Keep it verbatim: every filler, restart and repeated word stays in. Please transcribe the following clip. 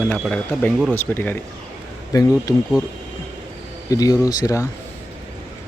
ಬಂದು ಆಪರೇಟ್ ಆಗುತ್ತೆ. ಬೆಂಗಳೂರು ಹೊಸಪೇಟೆ ಗಾಡಿ, ಬೆಂಗಳೂರು, ತುಮಕೂರು, ಹಿರಿಯೂರು, ಸಿರಾ.